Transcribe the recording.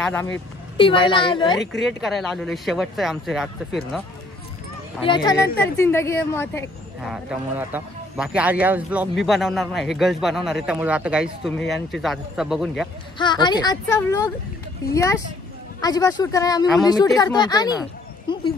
आज आम्ही टीवायला आलोय. रिक्रिएट करायला आलेलो आहे. शेवटचं आहे आमचं आजचं फिरणं. याच्यानंतर जिंदगी है मौत है. हा, त्यामुळे आता बाकी आज या ब्लॉग मी बनवणार नाही, हे गर्ल्स बनवणार आहे. त्यामुळे आता गाईस तुम्ही यांचे आजचा बघून घ्या. हा, आणि आजचा व्लॉग यश अजिबात शूट करणार, आम्ही मुली हा, मग मी तेच शूट करतोय. म्हणतोय. आणि.